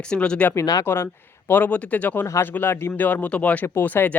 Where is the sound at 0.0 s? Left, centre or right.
Centre.